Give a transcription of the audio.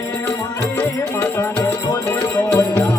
મારી માતાને તોલે કોઈ.